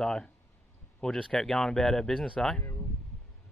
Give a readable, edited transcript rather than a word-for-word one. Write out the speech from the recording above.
So we'll just keep going about our business, eh?